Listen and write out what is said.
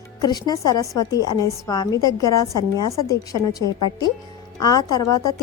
కృష్ణ సరస్వతి అనే స్వామి దగ్గర సన్యాస దీక్షను చేపట్టి ఆ తర్వాత.